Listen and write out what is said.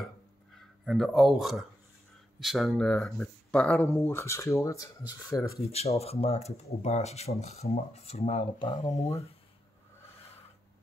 En de ogen die zijn met parelmoer geschilderd. Dat is een verf die ik zelf gemaakt heb op basis van vermalen parelmoer.